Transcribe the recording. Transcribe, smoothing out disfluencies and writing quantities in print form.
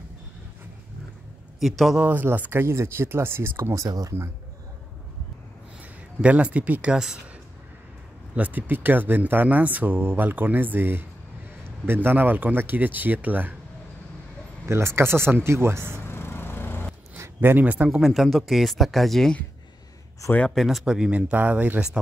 Y todas las calles de Chietla así es como se adornan. Vean las típicas ventanas o balcones de ventana, balcón de aquí de Chietla, de las casas antiguas. Vean, y me están comentando que esta calle fue apenas pavimentada y restaurada.